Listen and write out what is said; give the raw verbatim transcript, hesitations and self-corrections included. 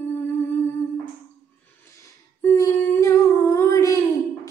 നിന്നോടെനിക്ക്.